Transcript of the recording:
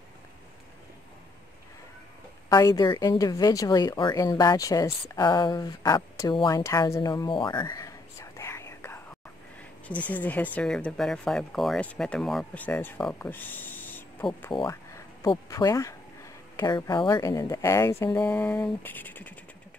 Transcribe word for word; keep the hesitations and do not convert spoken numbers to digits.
Either individually or in batches of up to one thousand or more. So there you go. So this is the history of the butterfly, of course. Metamorphosis, focus, pupa, pupa, caterpillar, and then the eggs, and then.